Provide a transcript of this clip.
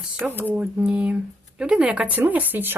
Сьогодні. Людина, яка цінує свій час.